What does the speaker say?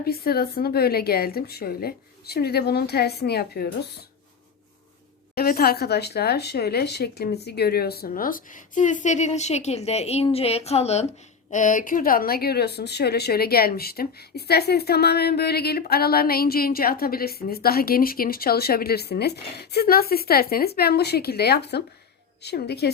Bir sırasını böyle geldim şöyle. Şimdi de bunun tersini yapıyoruz. Evet arkadaşlar, şöyle şeklimizi görüyorsunuz. Siz istediğiniz şekilde ince, kalın kürdanla görüyorsunuz. Şöyle şöyle gelmiştim. İsterseniz tamamen böyle gelip aralarına ince ince atabilirsiniz. Daha geniş geniş çalışabilirsiniz. Siz nasıl isterseniz, ben bu şekilde yaptım. Şimdi